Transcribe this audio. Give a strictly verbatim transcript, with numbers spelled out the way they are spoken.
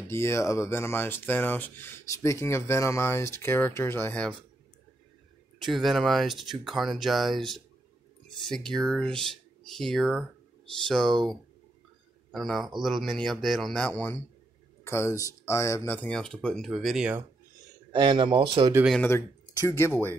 Idea of a Venomized Thanos. Speaking of Venomized characters, I have two Venomized, two Carnageized figures here. So, I don't know, a little mini update on that one, because I have nothing else to put into a video. And I'm also doing another two giveaways.